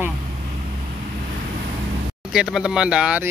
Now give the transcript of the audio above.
Oke teman-teman, dari